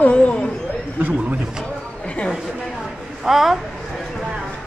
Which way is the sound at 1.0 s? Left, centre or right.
Right.